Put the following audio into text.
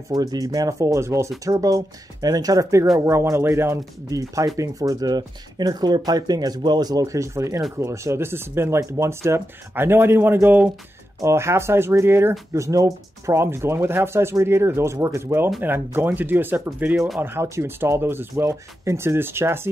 For the manifold as well as the turbo, and then try to figure out where I want to lay down the piping for the intercooler piping as well as the location for the intercooler. So this has been like one step. I know I didn't want to go half-size radiator. There's no problems going with a half-size radiator. Those work as well, and I'm going to do a separate video on how to install those as well into this chassis.